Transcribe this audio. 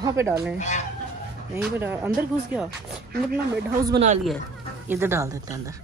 कहाँ पे डालें? यहीं पे डाल, अंदर घुस गया। मैंने अपना बेड हाउस बना लिया है, इधर डाल देते हैं अंदर।